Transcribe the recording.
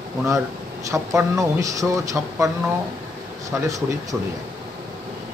ওনার 1956 সালে শরীর চলে যায়।